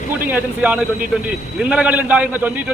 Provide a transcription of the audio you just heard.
Recruiting ഏജൻസിയാണ് 2020. ഇന്നലകളിൽ ഉണ്ടായിരുന്ന 2020.